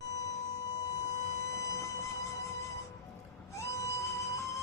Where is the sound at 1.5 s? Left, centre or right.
Left.